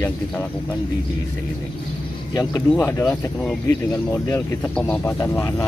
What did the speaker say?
Yang kita lakukan di JIC ini. Yang kedua adalah teknologi dengan model kita pemanfaatan lahan.